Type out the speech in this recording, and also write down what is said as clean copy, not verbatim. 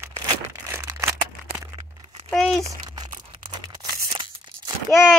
Please. Yay!